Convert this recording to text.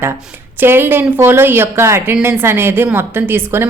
Child ఇన్ఫోలో ఈ యొక్క attendance అనేది మొత్తం తీసుకొని.